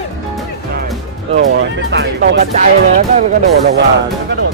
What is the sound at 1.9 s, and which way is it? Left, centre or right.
Speech, right.